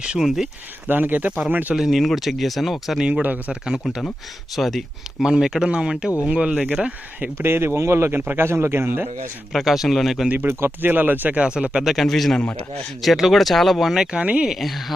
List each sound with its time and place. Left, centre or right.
0.0 s speech: centre
0.9 s speech: right
1.7 s speech: centre
3.1 s speech: right
3.7 s speech: centre
5.2 s speech: centre
6.2 s speech: right
7.3 s speech: right
9.5 s speech: centre
10.4 s speech: right
11.3 s speech: right
11.9 s speech: centre
14.0 s speech: centre
14.6 s speech: centre